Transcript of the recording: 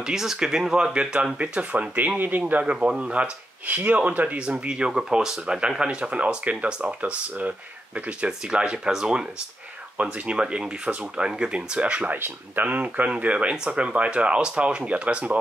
Dieses Gewinnwort wird dann bitte von demjenigen, der gewonnen hat, hier unter diesem Video gepostet, weil dann kann ich davon ausgehen, dass auch das wirklich jetzt die gleiche Person ist und sich niemand irgendwie versucht, einen Gewinn zu erschleichen. Dann können wir über Instagram weiter austauschen. Die Adressen brauche